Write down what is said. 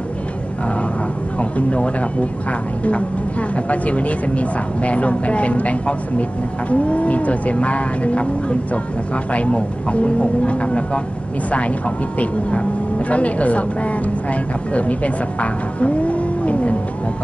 ของคุณโน้ตนะครับบูฟคายครับ ค่ะ แล้วก็จิวเวลรี่จะมี 3 แบรนด์รวมกันเป็น Bangkok Smith นะครับ มีโจเซม่านะครับของคุณจบ แล้วก็ไตรโมของคุณหงนะครับ แล้วก็มีทรายนี่ของพี่ติ๋งครับ แล้วก็มีเอิบ สองแบรนด์ ใช่ครับ เอิบนี่เป็นสปาครับ เป็นเอิบแล้วก็